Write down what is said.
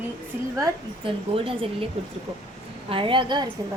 Silver with and golden ஜரிலே கொடுத்துருக்கோம். அழகாக இருக்குங்க.